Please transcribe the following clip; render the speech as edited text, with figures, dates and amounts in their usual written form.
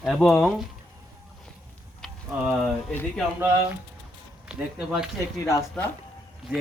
এবং এদিকে আমরা দেখতে পাচ্ছি একটি রাস্তা। যে